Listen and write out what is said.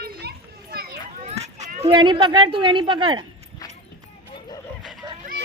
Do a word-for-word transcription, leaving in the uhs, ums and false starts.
તું એની પકડ, તું એની પકડ.